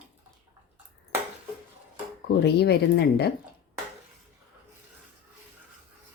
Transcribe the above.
കുറുകി വരുന്നുണ്ട്.